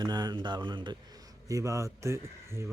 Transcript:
ഉണ്ടാവുന്നുണ്ട്. ഈ ഭാഗത്ത്.